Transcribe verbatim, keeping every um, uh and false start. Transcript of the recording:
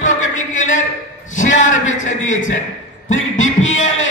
কেমিক্যালের share বেচে দিয়েছেন। ঠিক ডিপিএল।